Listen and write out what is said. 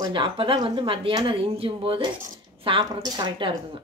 கொஞ்சம். அப்போ தான் வந்து மத்தியானம் அது இஞ்சும் போது சாப்பிட்றதுக்கு கரெக்டாக இருக்குங்க.